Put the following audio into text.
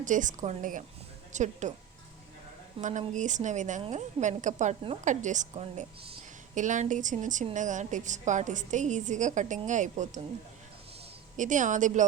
చేసుకోండి. ఇక చుట్టూ మనం గీసిన విధంగా వెనక పార్ట్ను కట్ చేసుకోండి. ఇలాంటి చిన్న చిన్నగా టిప్స్ పాటిస్తే ఈజీగా కటింగ్ అయిపోతుంది. ఇది ఆది బ్లౌజ్.